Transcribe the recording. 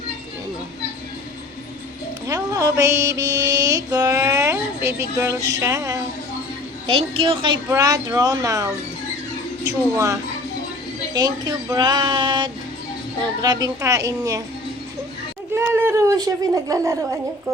Ayan, oh. Hello, baby girl. Baby girl siya. Thank you kay Brad Ronald Chua. Thank you, Brad. Oh, grabing kain niya. Naglalaro siya. Pinaglalaroan niya ko.